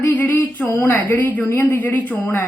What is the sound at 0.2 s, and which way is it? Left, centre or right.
A woman's voice, left.